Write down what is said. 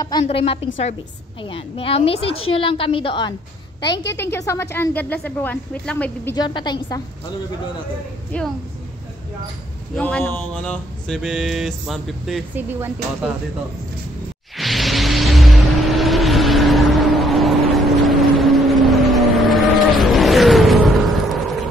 And remapping service. Ayan. May message nyo lang kami doon. Thank you so much and God bless everyone. Wait lang, may bibidyoan pa tayong isa. Ano bibidyoan natin? Yung ano? CB 150. CB 150. Oh, tara dito.